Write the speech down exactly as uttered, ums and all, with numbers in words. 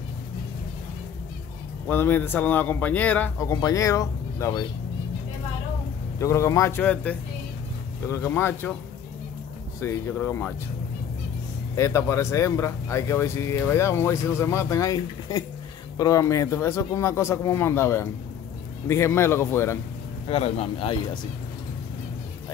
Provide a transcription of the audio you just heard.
Bueno, miren, esta es la nueva compañera o compañero. David. Es varón. Yo creo que macho este. Sí. Yo creo que macho. Sí, yo creo que macho. Esta parece hembra. Hay que ver si es verdad. Vamos a ver si no se matan ahí. Pero vean, mi gente, eso es como una cosa como manda, vean. Dije lo que fueran. Agarra, mami, ahí, así.